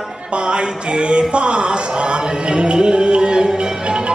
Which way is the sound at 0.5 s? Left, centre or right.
Right.